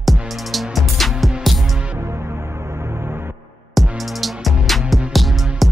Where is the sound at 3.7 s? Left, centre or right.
Centre.